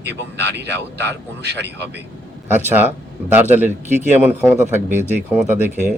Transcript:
এবং নারীরাও তার অনুসারী হবে। আচ্ছা, দাজ্জালের কি কি এমন ক্ষমতা থাকবে যেই ক্ষমতা দেখে